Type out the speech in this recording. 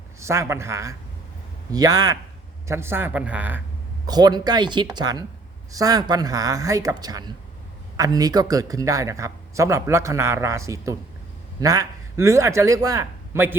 สร้างปัญหา ญาติฉันสร้างปัญหา คนใกล้ชิดฉันสร้างปัญหาให้กับฉัน อันนี้ก็เกิดขึ้นได้นะครับสำหรับลัคนาราศีตุล นะหรืออาจจะเรียกว่าไม่เกี่ยว